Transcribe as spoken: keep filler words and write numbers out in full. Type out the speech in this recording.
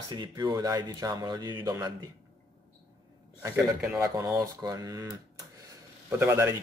Di più, dai, diciamolo, io gli do una D. Anche Sì. perché non la conosco. mm. Poteva dare di.